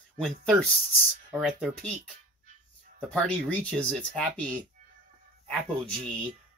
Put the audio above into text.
When thirsts are at their peak. The party reaches its happy apogee.